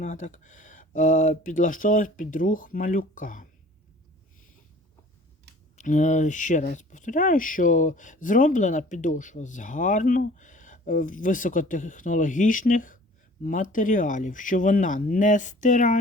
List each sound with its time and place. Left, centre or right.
0.0 s speech: left
5.7 s speech: left